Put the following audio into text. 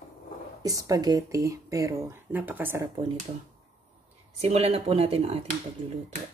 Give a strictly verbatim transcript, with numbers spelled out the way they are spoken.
Spaghetti, pero napakasarap po nito. Simulan na po natin ang ating pagluluto.